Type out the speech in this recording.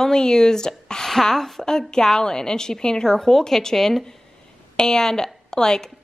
Only used half a gallon and she painted her whole kitchen and like